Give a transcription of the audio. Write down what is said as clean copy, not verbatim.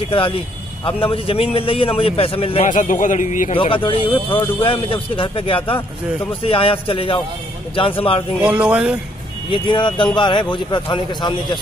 करा ली। अब ना मुझे जमीन मिल रही है ना मुझे पैसा मिल रहा है। साथ धोखाधड़ी हुई है, धोखाधड़ी हुई, फ्रॉड हुआ है। मैं जब उसके घर पे गया था तो मुझसे यहाँ से चले जाओ, जान से मार देंगे। कौन लोग हैं ये? ये दीनानाथ गंगवार है, भोजीपुरा थाने के सामने।